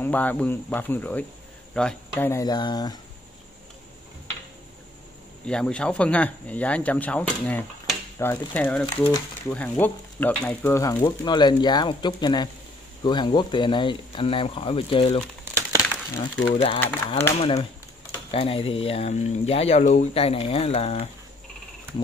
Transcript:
3 phân rưỡi. Rồi cây này là dài 16 phân ha, giá 160 ngàn. Rồi tiếp theo nữa là cưa Hàn Quốc. Đợt này cưa Hàn Quốc nó lên giá một chút nha anh em. Cưa Hàn Quốc thì anh em khỏi về chê luôn. Đó, cưa ra đã lắm anh em. Cây này thì giá giao lưu cái cây này là.